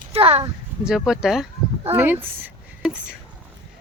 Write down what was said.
Jopota means.